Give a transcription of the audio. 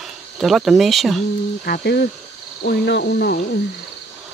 Cho nó cho mấy sao. Cả tư. Ui nó.